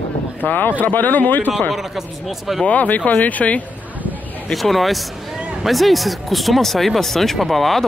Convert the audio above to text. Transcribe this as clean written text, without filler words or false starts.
Tá trabalhando muito, pai. Agora na casa dos monstros, vai ver. Boa, vem com a gente aí. Vem com nós. Mas aí, você costuma sair bastante pra balada?